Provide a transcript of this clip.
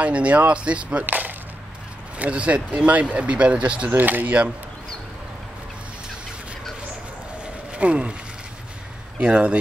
Pain in the arse this, but as I said, it may be better just to do the you know,